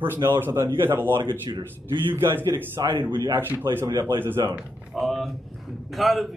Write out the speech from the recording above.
Personnel or something. You guys have a lot of good shooters. Do you guys get excited when you actually play somebody that plays a zone? Kind of.